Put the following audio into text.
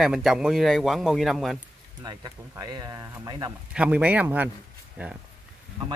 Này mình trồng bao nhiêu đây, khoảng bao nhiêu năm rồi anh? Cái này chắc cũng phải hai mấy năm. Hai mươi mấy năm hả anh? Dạ.